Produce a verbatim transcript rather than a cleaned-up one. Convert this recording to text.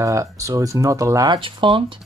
Uh, so it's not a large font.